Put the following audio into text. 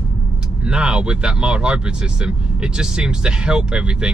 Now with that mild hybrid system, it just seems to help everything.